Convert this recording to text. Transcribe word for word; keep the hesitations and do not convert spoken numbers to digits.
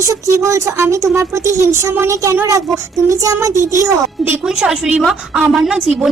এসব কি বলছো? আমি তোমার প্রতি হিংসা মনে কেন রাখবো? তুমি যে আমার দিদি হও। দেখুন শাশুড়ি মা, আমার না জীবন।